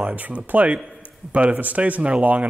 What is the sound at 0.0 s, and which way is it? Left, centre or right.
Speech, right.